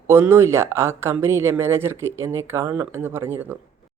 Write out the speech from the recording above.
ഒന്നുമില്ല, ആ കമ്പനിയിലെ മാനേജർക്ക് എന്നെ കാണണം എന്ന് പറഞ്ഞിരുന്നു.